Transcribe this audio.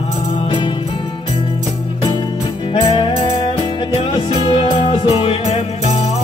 Em nhớ xưa rồi em có.